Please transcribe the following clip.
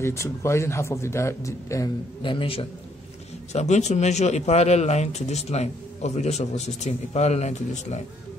2 because I'm using half of the dimension. So I'm going to measure a parallel line to this line of radius of 16, a parallel line to this line.